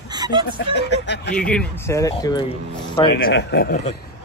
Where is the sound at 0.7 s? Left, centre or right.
Left.